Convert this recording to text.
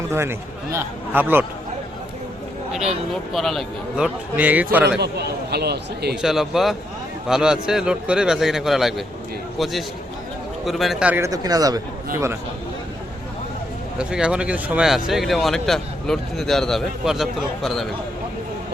হয়নি? না। Half load. এটা লোড করা লাগবে। লোড নিয়ে গিয়ে করা লাগবে। ভালো আছে এই। উঁচা লম্বা ভালো আছে, লোড করে বেচা কিনা করা লাগবে। জি। 25 কুরবানি টার্গেটে তো কিনা যাবে, কি বলেন দর্শক? এখনো কিন্তু সময় আছে, এগুলো অনেকটা লোড কিন্তু দেওয়া যাবে, পর্যাপ্ত লোড করা যাবে।